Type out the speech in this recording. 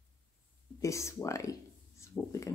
this way. So what we're going